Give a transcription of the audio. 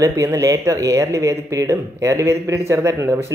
ചെയ്യുന്ന later early Vedic പീരീഡും, early Vedic period ചെറുതായിട്ടുണ്ട്, പക്ഷേ.